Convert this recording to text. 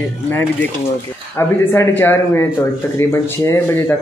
मैं भी देखूँगा कि अभी तो 4:30 हुए हैं, तो तकरीबन 6 बजे तक।